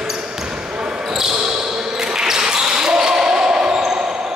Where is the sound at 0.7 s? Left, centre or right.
Centre.